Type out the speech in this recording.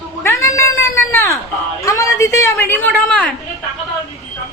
না না না না না না, আমাকে দিতেই হবে, রিমোট আমার।